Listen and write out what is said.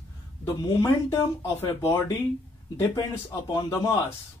The momentum of a body depends upon the mass.